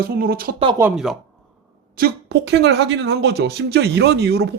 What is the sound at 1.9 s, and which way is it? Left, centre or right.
Speech, right.